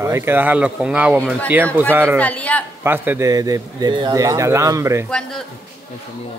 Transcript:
Hay que dejarlos con agua un tiempo, usar pastes de alambre. Cuando...